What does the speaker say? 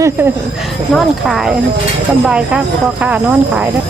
นอนขายสำบายครับพ่อค้านอนขายเด้อ